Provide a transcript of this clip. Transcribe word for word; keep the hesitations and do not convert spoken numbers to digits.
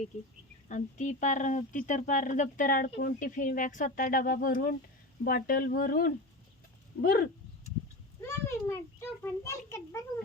आणि ती पार ती तर पार दप्तर अडकून, टिफिन बॅग स्वतः डबा भरून, बॉटल भरून भुर. मम्मी, मग तू पण तेलकट.